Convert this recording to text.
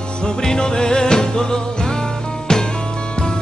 Sobrino del dolor.